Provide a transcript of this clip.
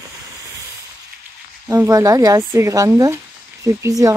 Donc voilà, elle est assez grande, fait plusieurs